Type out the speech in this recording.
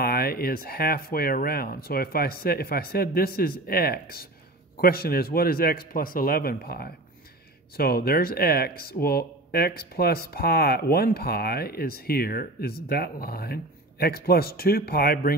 is halfway around. So if I said this is x, question is, what is x plus 11 pi? So there's x. Well, x plus pi, 1 pi is here, is that line. X plus 2 pi brings